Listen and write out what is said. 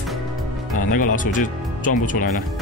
啊，那个老鼠就撞不出来了。